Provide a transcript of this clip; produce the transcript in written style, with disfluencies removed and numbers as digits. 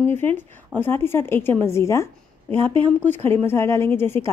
Friends. और साथ ही साथ 1 चम्मच ज़ीरा। यहाँ पे हम कुछ खड़े मसाले डालेंगे जैसे।